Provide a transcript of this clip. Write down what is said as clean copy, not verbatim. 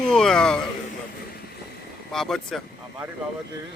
બાબત છે? અમારી બાબત એવી.